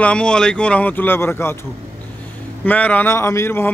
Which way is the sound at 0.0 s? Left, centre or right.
Centre.